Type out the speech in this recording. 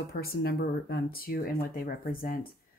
Person number 2 and what they represent.